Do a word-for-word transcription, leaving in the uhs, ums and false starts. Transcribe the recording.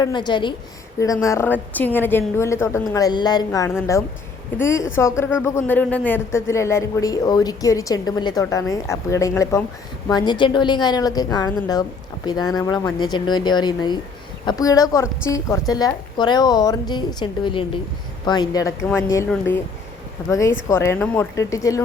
എന്ന് വെച്ചാൽ ഇവിടെ നിറച്ചിങ്ങനെ ചെണ്ടുമല്ലി തോട്ടം നിങ്ങളെല്ലാവരും കാണുന്നുണ്ടാവും. ഇത് സോക്കർ ക്ലബ്ബ് കുന്നരൂരിന്റെ നേതൃത്വത്തിൽ എല്ലാവരും കൂടി ഒരുക്കിയ ഒരു ചെണ്ടുമല്ലി തോട്ടമാണ്. അപ്പോൾ ഇവിടെ നിങ്ങളിപ്പം മഞ്ഞ ചെണ്ടുമല്ലിയും കാര്യങ്ങളൊക്കെ കാണുന്നുണ്ടാവും. അപ്പോൾ ഇതാണ് നമ്മളെ മഞ്ഞ ചെണ്ടുമല്ലി പറയുന്നത്. അപ്പോൾ ഇവിടെ കുറച്ച് കുറച്ചല്ല കുറേ ഓറഞ്ച് ചെണ്ടുമല്ലിയുണ്ട്. അപ്പോൾ അതിന്റെ ഇടയ്ക്ക് മഞ്ഞയിലുണ്ട്. അപ്പോൾ ഗൈസ് കുറേ എണ്ണം മൊട്ടിട്ടിട്ടെല്ലാം.